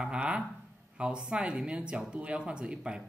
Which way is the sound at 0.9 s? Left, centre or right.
Centre.